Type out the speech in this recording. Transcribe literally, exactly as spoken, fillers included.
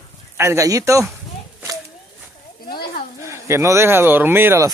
Al gallito Que no deja dormir. Que no deja dormir a las